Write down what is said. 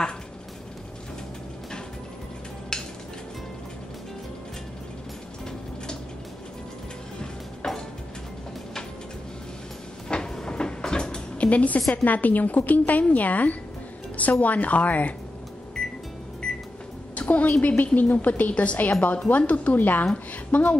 And then, isa-set natin yung cooking time niya sa 1 hour. So, kung ang ibibake ninyong potatoes ay about 1 to 2 lang, mga